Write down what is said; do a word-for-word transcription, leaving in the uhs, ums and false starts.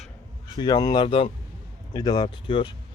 Şu yanlardan vidalar tutuyor.